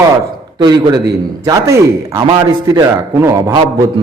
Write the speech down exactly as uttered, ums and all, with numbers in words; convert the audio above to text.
তৈরি করে দিন, যাতে আমার স্ত্রীরা কোনো অভাব বোধ।